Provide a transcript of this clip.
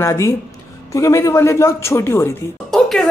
दी क्योंकि मेरी वाले ब्लॉग छोटी हो रही थी। ओके।